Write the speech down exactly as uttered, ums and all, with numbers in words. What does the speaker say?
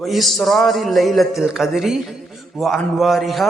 இஸ்ராரி லைலத்தில் கதிரி வ அன்வாரிஹா.